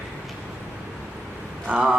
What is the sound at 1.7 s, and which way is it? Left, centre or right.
Speech, right.